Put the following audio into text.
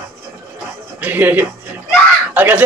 Agak.